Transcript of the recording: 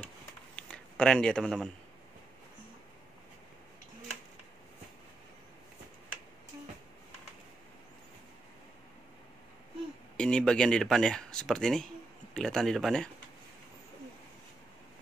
Keren dia teman-teman. Ini bagian di depan ya, seperti ini, kelihatan di depannya.